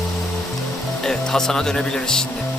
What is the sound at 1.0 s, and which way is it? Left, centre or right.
Speech, centre.